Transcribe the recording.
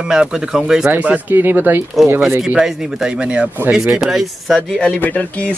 मैं आपको दिखाऊंगा। इसके बाद इसकी नहीं बताई, ये वाले इसकी प्राइस नहीं बताई मैंने आपको। इसकी प्राइस सर जी एलिवेटर की।